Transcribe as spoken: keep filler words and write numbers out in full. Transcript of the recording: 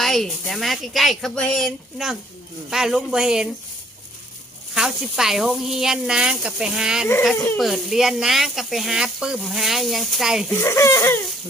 จะมาใกล้ๆเขาบ่เห็นน้องป้าลุงบ่เห็น เขาสิไปโรงเรียนนางก็ไปหาเขาสิเปิดเรียนนางก็ไปหาปื้มหาหยังใส่